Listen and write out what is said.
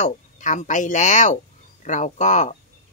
ทำไปแล้ว เราก็